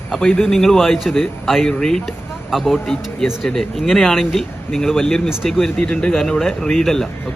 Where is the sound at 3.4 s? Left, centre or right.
Centre.